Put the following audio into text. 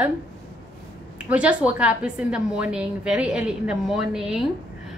We just woke up. It's in the morning, very early in the morning.